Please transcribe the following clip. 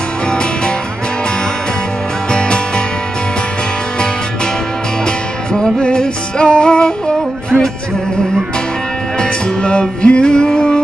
Promise I won't pretend to love you.